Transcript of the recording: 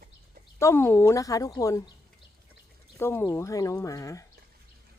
ต้มหมูนะคะทุกคน ต้มหมูให้น้องหมา